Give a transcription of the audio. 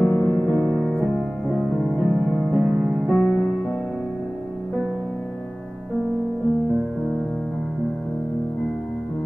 (no speech)